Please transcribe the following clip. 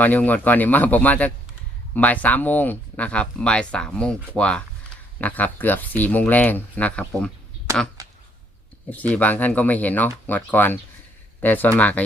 อนนี้งวดก่อนนี่มาประมาณจะ บ่าย3 โมงนะครับบ่าย3 โมงกว่า นะครับ เกือบ4 โมงแรงนะครับผมเอา FC บางท่านก็ไม่เห็นเนาะงวดก่อน แต่ส่วนมากก็